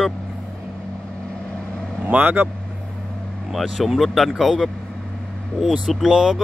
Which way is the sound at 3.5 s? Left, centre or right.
Centre.